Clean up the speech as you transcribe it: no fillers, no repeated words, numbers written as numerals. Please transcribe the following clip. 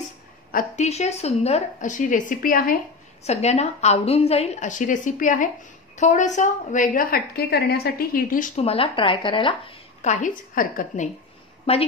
अतिशय सुंदर अशी रेसिपी आहे, सगळ्यांना आवडून जाईल अशी रेसिपी आहे. थोडंसं वेगळं हटके करण्यासाठी ही डिश तुम्हाला ट्राय करायला काहीच हरकत नाही. माझी.